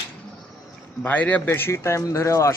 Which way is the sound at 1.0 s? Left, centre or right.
Left.